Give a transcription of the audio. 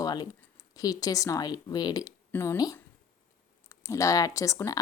Heat చేసిన oil, వేడి నూనె ఇలా యాడ్ చేసుకుని.